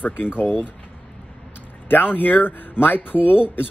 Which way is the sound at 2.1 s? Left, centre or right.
Left.